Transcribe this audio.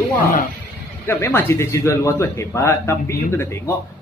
Luar. Kan memang cerita-cerita luar tu hebat, tapi you kena tengok.